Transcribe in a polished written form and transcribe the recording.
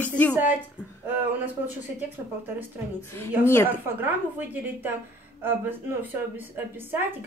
Писать, у нас получился текст на 1,5 страницы. И Нет. Орфограмму выделить там, ну, все описать.